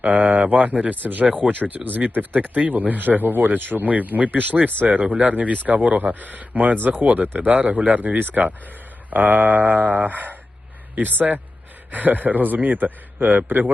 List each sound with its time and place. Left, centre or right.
0.0 s speech: right